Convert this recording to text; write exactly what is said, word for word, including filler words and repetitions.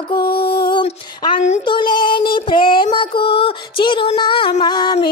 అంతులేని ప్రేమకు చిరునామా.